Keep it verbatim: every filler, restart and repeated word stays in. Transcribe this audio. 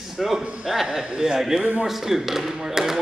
So fast. Yeah, give it more scoop. Give it more. I mean, more.